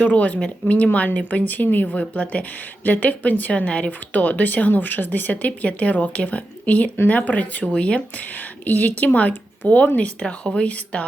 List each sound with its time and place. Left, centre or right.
0.0 s speech: left